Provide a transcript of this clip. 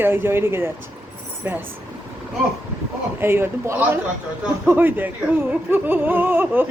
ওই যে ওইদিকে যাচ্ছে, ব্যাস। এই হয়তো বলো বলো। ওই দেখো।